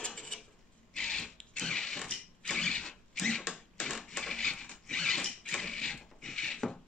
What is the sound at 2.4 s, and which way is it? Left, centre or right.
Mechanisms, centre.